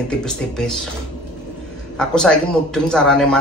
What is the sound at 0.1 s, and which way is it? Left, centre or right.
Speech, centre.